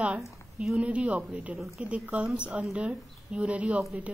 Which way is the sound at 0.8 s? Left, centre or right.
Centre.